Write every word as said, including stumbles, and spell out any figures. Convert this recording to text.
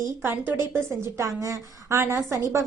கண் துடைப்பு செஞ்சுட்டாங்க. ஆனா சனி பகவான்.